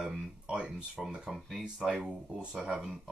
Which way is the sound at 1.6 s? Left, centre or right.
Centre.